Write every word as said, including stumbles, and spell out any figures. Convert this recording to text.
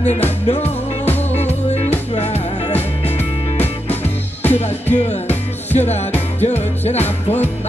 And I know it was right. Should I do it? Should I do it? Should I put my